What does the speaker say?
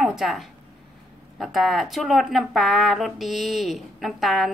จ้ะ แล้วก็ชูรส น้ำปลา รสดี น้ำตาล